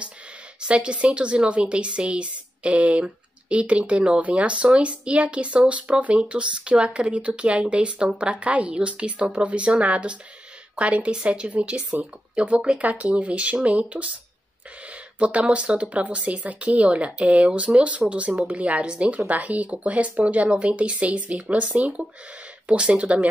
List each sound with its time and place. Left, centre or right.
0.6 s speech: right
15.1 s speech: right